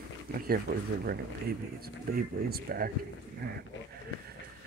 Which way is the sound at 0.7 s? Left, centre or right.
Right.